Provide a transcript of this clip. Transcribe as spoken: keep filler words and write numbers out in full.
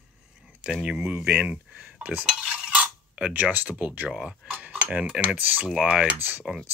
Then you move in this adjustable jaw, and, and it slides on.